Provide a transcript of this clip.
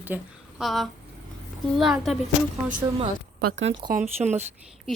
Aa, bunlar da bizim komşumuz. Bakın komşumuz.